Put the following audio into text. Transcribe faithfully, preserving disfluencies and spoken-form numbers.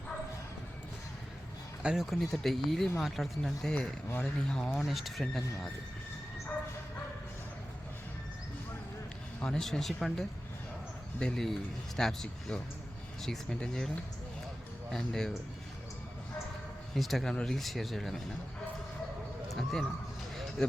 అరే, ఒకరు నీతో డైలీ మాట్లాడుతుండంటే వాడు నీ హానెస్ట్ ఫ్రెండ్ అని కాదు. హానెస్ట్ ఫ్రెండ్షిప్ అంటే డైలీ స్నాప్ స్ట్రీక్లో స్ట్రీక్స్ మెయింటైన్ చేయడం అండ్ ఇన్స్టాగ్రామ్లో రీల్స్ షేర్ చేయడమేనా? అంతేనా? ఏదో.